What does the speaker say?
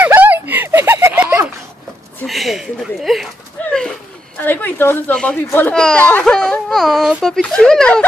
Siéntate, siéntate. I like when he throws himself on people like that. Oh, papi chulo.